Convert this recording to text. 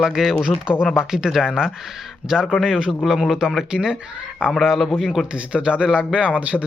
লাগে, ওষুধ কখনো বাকিতে যায় না, যার কারণে এই ওষুধগুলো মূলত আমরা কিনে আমরা হলো বুকিং করতেছি। তো যাদের লাগবে আমাদের সাথে।